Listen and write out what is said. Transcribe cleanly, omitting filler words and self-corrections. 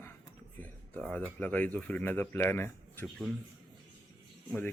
Okay, तर आज आपला काही जो फिरण्याचा प्लॅन आहे चिपळूणमध्ये.